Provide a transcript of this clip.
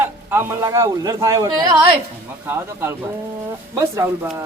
આ મને લાગે આ ઉલ્લર થાય વળતા. એ હાય. ખાવા તો કાળુભા. બસ રાહુલભા.